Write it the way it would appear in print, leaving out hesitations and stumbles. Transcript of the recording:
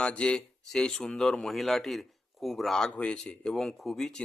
যে সেই সুন্দর মহিলাটির খুব রাগ হয়েছে এবং খুবই।